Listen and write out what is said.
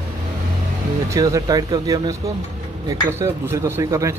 ये अच्छी तरह से टाइट कर दिया हमने इसको एक तरफ से, अब दूसरी तरफ से भी कर रहे हैं।